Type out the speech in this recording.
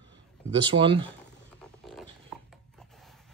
This one.